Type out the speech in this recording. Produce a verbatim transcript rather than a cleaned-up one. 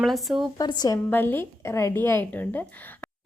നമ്മളെ സൂപ്പർ ചെമ്പല്ലി റെഡി ആയിട്ടുണ്ട്.